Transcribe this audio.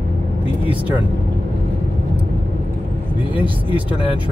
The eastern entrance.